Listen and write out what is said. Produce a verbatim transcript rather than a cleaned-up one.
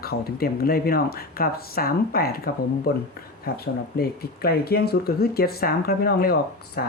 เข่าเต็มๆกันเลยพี่น้องครับสามแปดครับผมบนครับสำหรับเลขที่ใกล้เคียงสุดก็คือ เจ็ดสาม ครับพี่น้องเลขออก